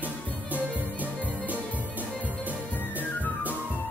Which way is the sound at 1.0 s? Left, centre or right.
Left.